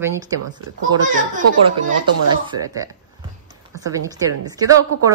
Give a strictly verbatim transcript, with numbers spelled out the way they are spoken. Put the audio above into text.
びに来てます。心くん、心くんのお友達連れて遊びに来てるんですけど、心。